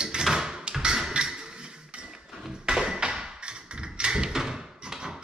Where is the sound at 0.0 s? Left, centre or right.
Centre.